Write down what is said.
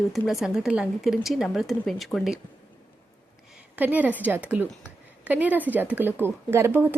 జీవితంలో సంఘటనలు అంగీకరించి నమ్రతను పెంచుకోండి. కన్యారాశి జాతకులు. కన్యారాశి జాతకులకు గర్భవతులు.